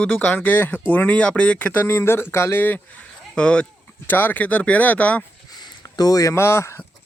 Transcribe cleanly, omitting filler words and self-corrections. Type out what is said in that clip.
હતું, કારણ કે ઓરણી આપણે એક ખેતરની અંદર કાલે ચાર ખેતર પહેર્યા હતા, તો એમાં.